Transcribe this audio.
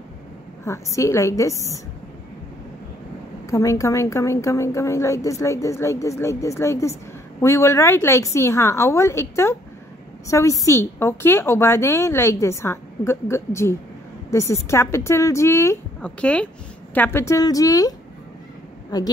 ها، see, like this. Coming, coming, coming, coming, coming, like this, like this, like this, like this, like this. We will write like C. ها، أول اكتب سوي C, okay، وبعدين like this. ها، G, G. This is capital G, okay, capital G.